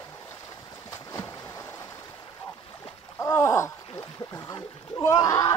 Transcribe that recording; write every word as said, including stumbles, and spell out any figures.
Oh.